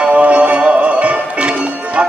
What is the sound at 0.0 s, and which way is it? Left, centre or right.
Music, right.